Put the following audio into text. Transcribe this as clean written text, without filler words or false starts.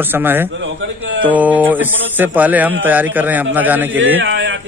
समय है, तो इससे पहले हम तैयारी कर रहे हैं अपना जाने के लिए।